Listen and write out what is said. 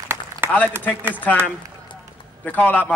I'd like to take this time to call out my